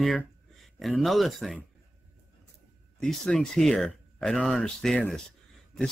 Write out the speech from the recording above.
Here. And another thing, these things here, I don't understand this. This